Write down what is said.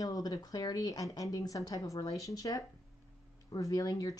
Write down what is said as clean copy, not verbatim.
A little bit of clarity and ending some type of relationship, revealing your